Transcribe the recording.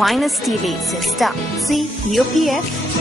Finest TV sister CUPF.